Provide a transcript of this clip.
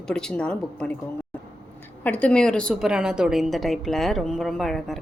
பிடிச்சிருந்தாலும் புக் பண்ணிக்கோங்க. அடுத்துமே ஒரு சூப்பரான தோடு. இந்த டைப்பில் ரொம்ப ரொம்ப அழகாக.